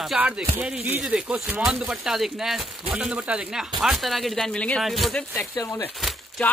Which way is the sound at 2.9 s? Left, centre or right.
Right.